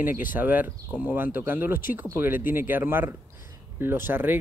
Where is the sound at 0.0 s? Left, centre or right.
Right.